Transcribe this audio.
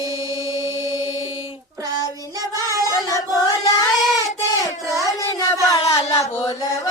प्रवीण बाळाला बोलायते, प्रवीण बाळाला बोलव.